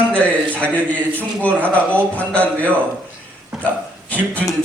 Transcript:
수상자의 자격이 충분하다고 판단되어 깊은.